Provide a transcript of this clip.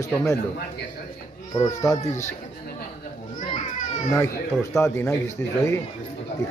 Στο μέλλον. Προστάτη να έχεις στη ζωή.